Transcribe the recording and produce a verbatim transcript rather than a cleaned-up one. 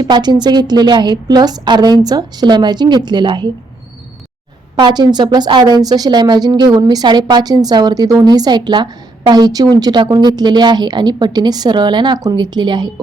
पाच इंच घेतलेले आहे, प्लस अर्धा इंच शिलाई मार्जिन घेतलेलं आहे. पाच इंच प्लस अर्धा इंच शिलाई मार्जिन घेऊन मी साडेपाच इंचावरती दोन्ही साईडला बाहीची उंची टाकून घेतलेली आहे आणि पट्टीने सरळ लाईन आखून घेतलेली आहे.